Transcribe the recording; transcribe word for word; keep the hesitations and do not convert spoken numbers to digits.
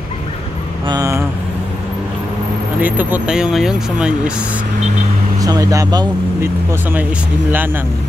Ah, uh, andito po tayo ngayon sa may is sa may Davao, dito po sa may S M Lanang.